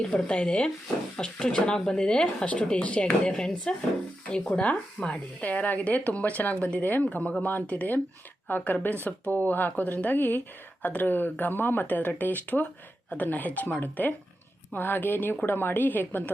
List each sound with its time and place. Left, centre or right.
0.1 s speech: centre; by 16.3 s left